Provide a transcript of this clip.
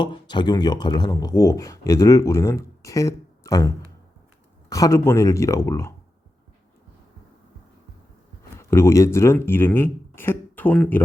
작용기 역할을 하는 거고, 얘들을 우리는 카르보닐기라고 불러. 그리고 얘들은 이름이 케톤이라고.